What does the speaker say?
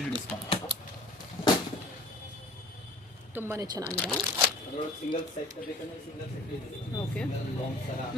Discount. ತುಂಬಾ ಚೆನ್ನಾಗಿದೆ. ಅದರೊಳಗೆ ಸಿಂಗಲ್ ಸೆಟ್ ಬೇಕಂದ್ರೆ ಸಿಂಗಲ್ ಸೆಟ್ ಇದೆ. ಲಾಂಗ್ ಸರ.